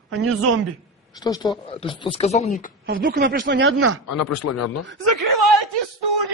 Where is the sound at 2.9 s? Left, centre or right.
Right.